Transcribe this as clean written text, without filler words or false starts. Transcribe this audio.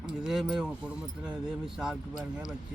இதேமாரி உங்கள் குடும்பத்தில் இதேமாரி சாப்பிட்டு பாருங்கள். வச்சு.